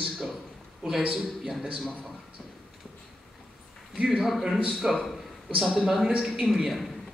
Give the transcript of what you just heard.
Ønsker å reise opp igjen det som har falt. Gud, han ønsker å sette mennesket inn igjen.